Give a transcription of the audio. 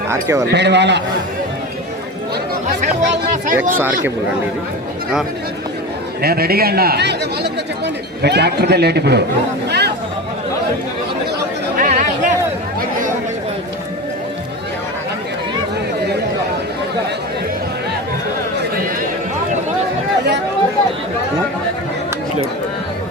RK వాళ్ళ. Side వాళ్ళ. X RK bull అండి ఇది. నేను రెడీగా అన్నా. మీ ట్రాక్టర్దే లేట్ ఇప్పుడు.